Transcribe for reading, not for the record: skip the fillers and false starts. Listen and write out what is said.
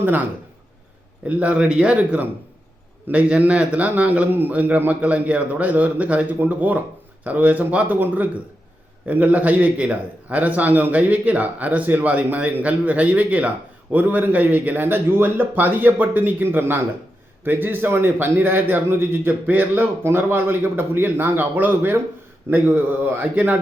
நாங்கள் எல்லாம் ரெடியாக இருக்கிறோம். இன்றைக்கு ஜனநாயகத்தில் நாங்களும் எங்கள் மக்கள் அங்கீகாரத்தோட ஏதோ இருந்து கதைச்சு கொண்டு போகிறோம். சர்வதேசம் பார்த்து கொண்டு இருக்குது. எங்களில் கை வைக்க இயலாது, அரசாங்கம் கை வைக்கலாம், அரசியல்வாதி கை வைக்கலாம், ஒருவரும் கை வைக்கல. ஏன்டா யூஎன்ல பதியப்பட்டு நிற்கின்ற நாங்கள் ரெஜிஸ்டர் பண்ணி 12,600 பேரில் புனர்வாழ்வளிக்கப்பட்ட புலிகள் நாங்கள் அவ்வளவு பேரும் இன்றைக்கு ஐக்கிய நாட்டு.